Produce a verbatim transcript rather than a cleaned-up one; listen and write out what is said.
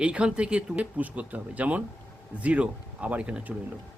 এইখান থেকে তুমি পুশ করতে হবে। যেমন জিরো, আবার এখানে চলে এলো।